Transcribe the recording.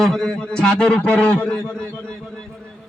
ছাদের উপরে।